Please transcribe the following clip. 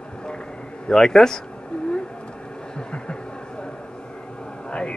You like this? Mm-hmm. Nice.